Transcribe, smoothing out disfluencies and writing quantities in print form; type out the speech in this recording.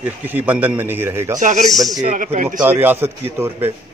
किसी बंधन में नहीं रहेगा, बल्कि एक खुद मुख्तार रियासत के तौर पे।